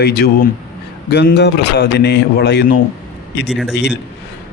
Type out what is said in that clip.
ബൈജുവും ഗംഗാപ്രസാദിനെ വളയുന്നു. ഇതിനിടയിൽ.